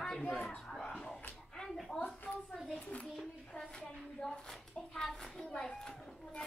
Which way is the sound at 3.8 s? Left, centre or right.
Centre.